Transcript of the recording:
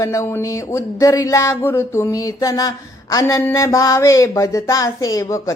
बनवूनी उद्धरिला गुरु तुम्ही तना. अनन्य भावे भजता सेवक.